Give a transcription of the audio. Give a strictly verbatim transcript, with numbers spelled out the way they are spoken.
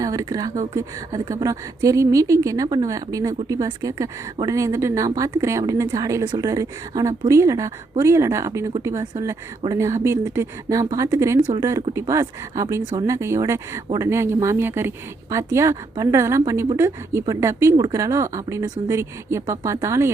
அவருக்கு ராகவுக்கு. அதுக்கப்புறம் சரி மீட்டிங்க்கு என்ன பண்ணுவேன் அப்படின்னு குட்டி பாஸ் கேட்க உடனே வந்துட்டு நான் பார்த்துக்கிறேன் அப்படின்னு ஜாடையில் சொல்கிறாரு. ஆனால் புரியலடா புரியலடா அப்படின்னு குட்டி பாஸ் சொல்ல உடனே அபி இருந்துட்டு நான் பார்த்துக்கிறேன்னு சொல்கிறாரு குட்டி பாஸ் அப்படின்னு சொன்ன கையோட உடனே அங்கே மாமியாக்காரி பாத்தியா பண்ணுறதெல்லாம் பண்ணிவிட்டு இப்போ டப்பிங் கொடுக்குறாளோ அப்படின்னு சுந்தரி எப்போ பார்த்தாலும்.